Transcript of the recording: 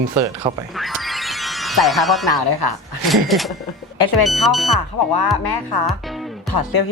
Insert เข้าไป ใส่ค่าโฆษณาด้วยค่ะ SMS เข้าค่ะ เขาบอกว่าแม่คะ ถอดเสื้อ